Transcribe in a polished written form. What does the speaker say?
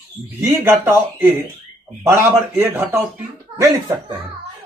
V घटाओ ए बराबर ए घटाओ टी नहीं लिख सकते हैं।